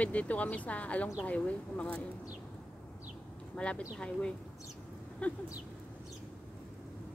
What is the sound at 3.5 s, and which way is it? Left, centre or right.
Speech, centre.